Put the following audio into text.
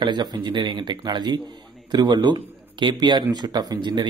College of Engineering and Technology Tiruvallur, KPR Institute of Engineering.